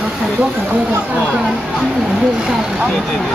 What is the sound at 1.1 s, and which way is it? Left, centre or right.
Speech, right.